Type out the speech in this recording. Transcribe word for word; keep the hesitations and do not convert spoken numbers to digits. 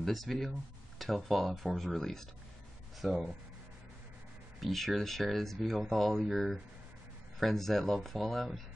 This video till Fallout four is released. So be sure to share this video with all your friends that love Fallout.